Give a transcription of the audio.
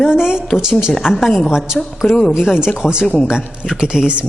면에 또 침실, 안방인 것 같죠? 그리고 여기가 이제 거실 공간 이렇게 되겠습니다.